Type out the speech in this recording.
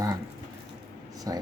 บ้าง ใส่